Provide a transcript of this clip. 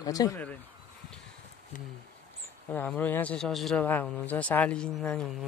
चाहिँ हाम्रो यहाँ चाहिँ ससुरा बा हुनुहुन्छ, साली नानी हुनुहुन्छ।